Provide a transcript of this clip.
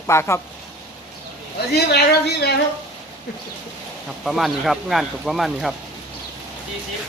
ปากครับ ที่แม่ครับที่แม่ครับ ครับประมาณนี้ครับ งานก็ประมาณนี้ครับ 40